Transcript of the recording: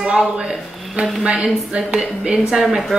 Swallow it. Like the inside of my throat.